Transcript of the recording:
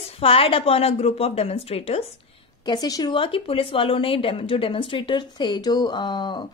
Fired upon a group of demonstrators. कैसे शुरू हुआ कि पुलिस वालों ने जो डेमोन्स्ट्रेटर थे, जो